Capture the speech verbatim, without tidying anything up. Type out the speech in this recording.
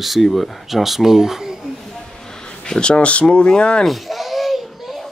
See, but jump smooth. The jump smooth Yanni.